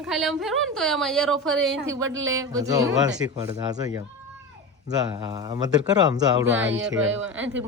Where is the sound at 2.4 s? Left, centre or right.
Centre.